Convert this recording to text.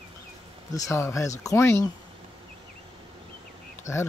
This hive has a queen. I had